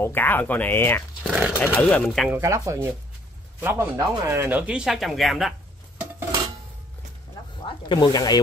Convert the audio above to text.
Cá rồi coi nè. Để thử rồi mình cân con cá lóc bao nhiêu. Lóc đó mình đón nửa ký 600 gram đó. Cái mương cạn.